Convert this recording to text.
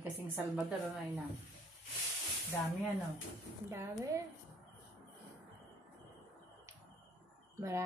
Kasing Salvador, ano, ina? Dami, ano? Ang dami. Marami.